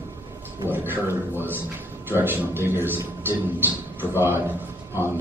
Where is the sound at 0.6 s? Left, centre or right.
Right.